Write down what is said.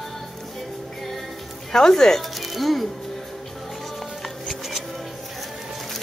How is it?